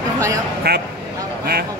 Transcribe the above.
ครับ ครับนะ